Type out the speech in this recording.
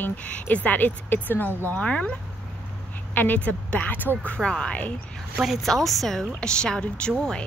Is that it's an alarm and it's a battle cry, but it's also a shout of joy.